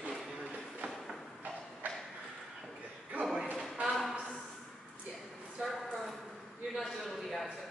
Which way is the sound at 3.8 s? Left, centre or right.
Centre.